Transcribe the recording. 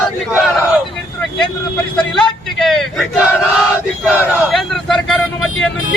ಅನುಮತಿ ನೀಡುತ್ತಿರುವ ಕೇಂದ್ರದ ಪರಿಸರ ಇಲಾಖೆಗೆ, ಕೇಂದ್ರ ಸರ್ಕಾರ ಅನುಮತಿಯನ್ನು.